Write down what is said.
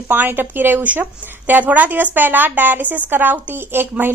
પાણી ટપકી રહ્યું છે. ત્યાં થોડા દિવસ પહેલા ડાયાલિસિસ કરાવતી એક મહિલા.